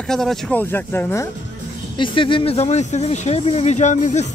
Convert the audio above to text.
Kadar açık olacaklarını, istediğimiz zaman istediğimiz şeye binebileceğimizi.